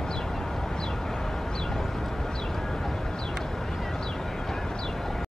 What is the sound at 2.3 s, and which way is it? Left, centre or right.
Vehicle, centre.